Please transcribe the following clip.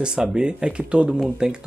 Saber é que todo mundo tem que